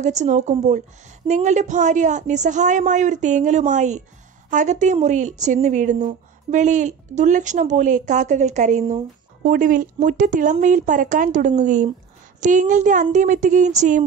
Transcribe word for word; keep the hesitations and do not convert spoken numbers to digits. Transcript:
മികച്ചു നോക്കുമ്പോൾ നിങ്ങളുടെ ഭാര്യ നിസ്സഹായമായ ഒരു തേങ്ങലുമായി അകത്തെ മുറിയിൽ ചെന്നു വീഴുന്നു. വെളിയിൽ ദുർലക്ഷണം പോലെ കാക്കകൾ കരയുന്നു. ഒടുവിൽ മുറ്റത്തിളം വെയിൽ പരക്കാൻ തുടങ്ങുകയും തേങ്ങലിന്റെ അന്ത്യമെത്തുകയും ചെയ്യും.